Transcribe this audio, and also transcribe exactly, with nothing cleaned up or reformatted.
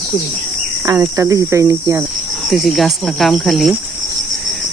আর একটা দেখি পাইনি কি আর। তুই গাছ কাম খালি।